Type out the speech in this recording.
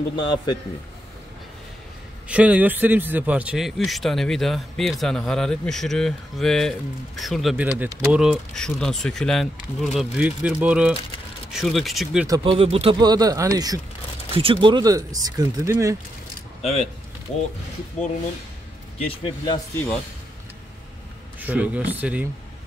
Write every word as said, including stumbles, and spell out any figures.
Bunu affetmiyor. Şöyle göstereyim size parçayı. üç tane vida, bir tane hararet müşürü ve şurada bir adet boru, şuradan sökülen, burada büyük bir boru, şurada küçük bir tapa ve bu tapa da hani şu küçük boru da sıkıntı değil mi? Evet. O küçük borunun geçme plastiği var. Şöyle Şu. göstereyim.